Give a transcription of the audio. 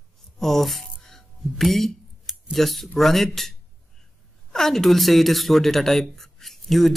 of b. Just run it and it will say it is float data type.